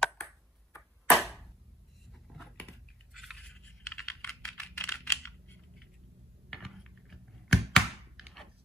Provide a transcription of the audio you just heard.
(no speech)